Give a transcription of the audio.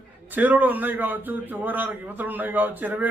చేరువలో ఉన్నాయి కావచ్చు, ఓఆర్ఆర్కి యువతలు ఉన్నాయి కావచ్చు, 20.